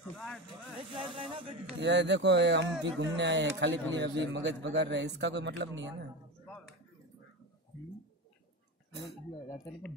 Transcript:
ये देखो, ये हम भी घूमने आए हैं, खाली पीली अभी मगज बगाड़ रहे हैं, इसका कोई मतलब नहीं है ना।